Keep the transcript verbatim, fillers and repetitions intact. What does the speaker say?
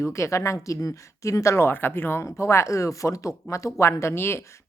วแกก็นั่งกินกินตลอดค่ะพี่น้อง เพราะว่าเออฝนตกมาทุกวันตอนนี้